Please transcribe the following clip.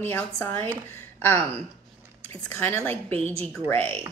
The outside, it's kind of like beigey gray.